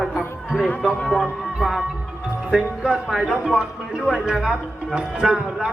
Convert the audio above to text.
กับเพลงน้องบอลฝาก ซิงเกิลใหม่น้องบอลไปด้วยนะครับ น่ารัก.